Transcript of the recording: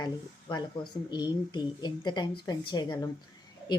వాళ్ళ కోసం ఏంటి, ఎంత టైం స్పెండ్ చేయగలం.